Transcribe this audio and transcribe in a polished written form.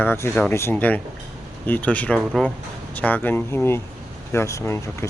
사각지대 어르신들 이 도시락으로 작은 힘이 되었으면 좋겠습니다.